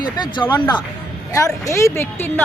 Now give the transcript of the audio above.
জওয়ানরা। আর এই ব্যক্তির নাম।